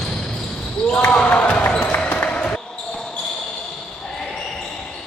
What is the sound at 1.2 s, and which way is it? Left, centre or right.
Basketball bounce, left.